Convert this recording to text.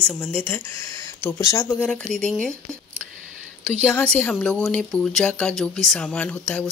संबंधित है, तो प्रसाद वगैरह खरीदेंगे। तो यहाँ से हम लोगों ने पूजा का जो भी सामान होता है वो।